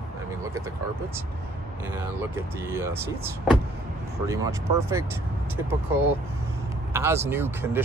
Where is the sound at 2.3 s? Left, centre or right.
Centre.